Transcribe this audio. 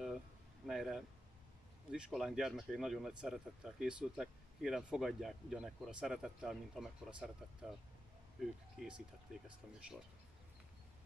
Melyre az iskolánk gyermekei nagyon nagy szeretettel készültek. Kérem, fogadják ugyanekkora szeretettel, mint amekkora szeretettel ők készítették ezt a műsort.